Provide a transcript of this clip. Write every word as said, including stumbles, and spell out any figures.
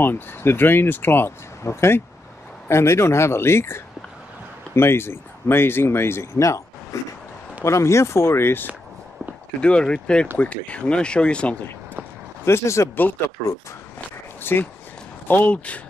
The drain is clogged, okay? And they don't have a leak. Amazing, amazing, amazing. Now, what I'm here for is to do a repair quickly. I'm gonna show you something. This is a built-up roof. See, old.